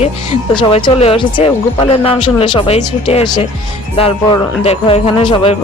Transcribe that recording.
তো সবাই চলে এসেছে, গোপালের নাম শুনলে সবাই ছুটে আসে। তারপর দেখো এখানে সবাই।